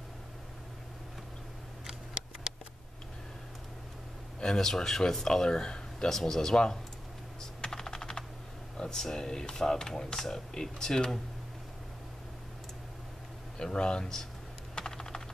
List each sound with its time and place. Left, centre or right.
4.4 s speech: centre
7.6 s typing: centre
8.7 s speech: centre
13.6 s speech: left
14.8 s typing: centre